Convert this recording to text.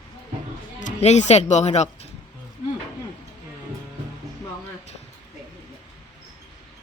เดี๋ยวจะเสร็จบอกให้ดอก บอกอ่ะ